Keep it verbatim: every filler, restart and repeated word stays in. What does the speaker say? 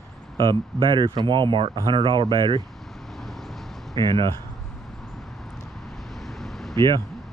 Um, battery from Walmart, a hundred dollar battery. And uh, yeah.